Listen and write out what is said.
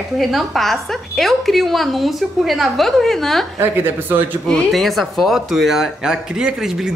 O Renan passa, eu crio um anúncio com o Renan do Renan. É que daí a pessoa, tipo, tem essa foto e ela cria credibilidade.